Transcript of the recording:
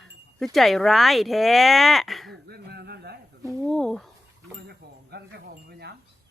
คือใจร้ายแท้ โอ้